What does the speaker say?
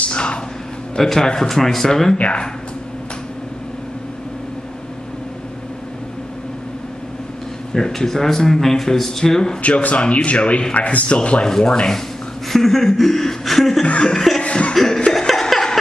Though. Attack for 27. Yeah. You're at 2,000, main phase 2. Joke's on you, Joey. I can still play Warning.